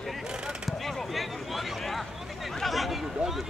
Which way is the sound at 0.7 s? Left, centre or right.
Centre.